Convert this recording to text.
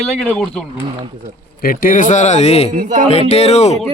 గిడ కొడుతుండ్రు. పెట్టిరు సార్, అది పెట్టిరు.